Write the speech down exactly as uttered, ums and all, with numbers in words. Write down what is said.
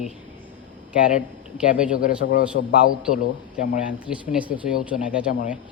Crate, cabbage वगैरे सगळं असं बावतलो त्यामुळे आणि क्रिस्पीनेस त्याचो येवचो नाही त्याच्यामुळे.